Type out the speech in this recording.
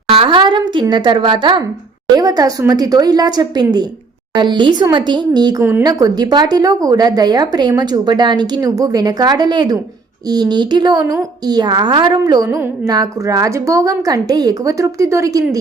ఆహారం తిన్న తర్వాత దేవత సుమతితో ఇలా చెప్పింది. తల్లి సుమతి, నీకు ఉన్న కొద్దిపాటిలో కూడా దయా ప్రేమ చూపడానికి నువ్వు వెనకాడలేదు. ఈ నీటిలోనూ ఈ ఆహారంలోనూ నాకు రాజభోగం కంటే ఎక్కువ తృప్తి దొరికింది.